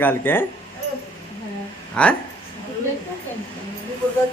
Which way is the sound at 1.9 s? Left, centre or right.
Centre.